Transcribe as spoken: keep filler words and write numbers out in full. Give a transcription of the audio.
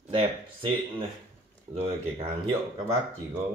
Đẹp xịn này, rồi kể cả hàng hiệu các bác chỉ có.